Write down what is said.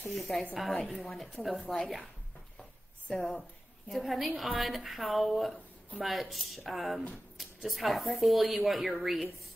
To you guys on what you want it to look like. Yeah. So, yeah. Depending on how much, just how full you want your wreath.